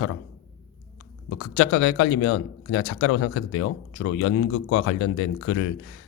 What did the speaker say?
뭐 극작가가 헷갈리면 그냥 작가라고 생각해도 돼요. 주로 연극과 관련된 글을